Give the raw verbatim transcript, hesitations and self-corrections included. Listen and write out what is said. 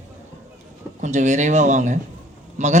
கொஞ்சம் விரைவாக வாங்க. மகன்.